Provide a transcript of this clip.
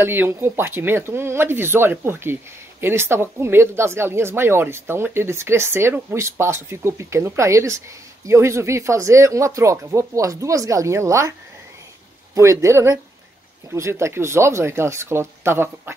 Ali um compartimento, uma divisória, porque eles estavam com medo das galinhas maiores. Então eles cresceram, o espaço ficou pequeno para eles e eu resolvi fazer uma troca. Vou pôr as duas galinhas lá, poedeira, né? Inclusive tá aqui os ovos, que elas estavam.